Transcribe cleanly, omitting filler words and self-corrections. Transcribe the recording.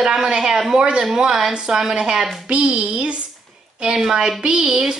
But I'm going to have more than one, so I'm going to have B's. And my B's